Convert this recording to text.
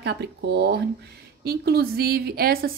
Capricórnio. Inclusive, essa